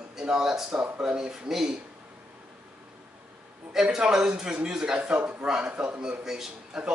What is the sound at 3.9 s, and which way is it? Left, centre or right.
Speech, centre.